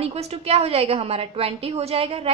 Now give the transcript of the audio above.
Equals to क्या हो जाएगा हमारा 20 हो जाएगा।